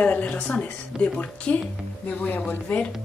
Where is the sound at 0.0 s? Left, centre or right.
Left.